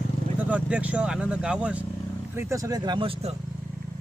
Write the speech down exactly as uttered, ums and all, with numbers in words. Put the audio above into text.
ताचो अध्यक्ष आनंद गावस आनी इतर सगळे ग्रामस्थ.